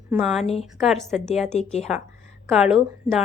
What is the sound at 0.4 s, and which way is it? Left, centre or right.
Speech, left.